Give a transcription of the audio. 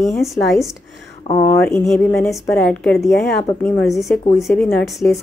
हैं स्लाइस्ड, और इन्हें भी मैंने इस पर ऐड कर दिया है। आप अपनी मर्ज़ी से कोई से भी नट्स ले।